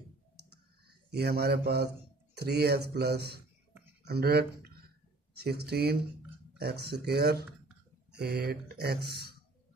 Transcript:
ये हमारे पास 3x plus 116 x square 8x।